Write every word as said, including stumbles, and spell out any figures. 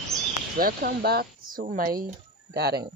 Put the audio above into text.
Welcome back to my garden.